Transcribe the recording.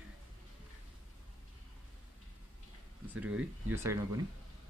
त्यसरी गरी यो साइडमा पनि।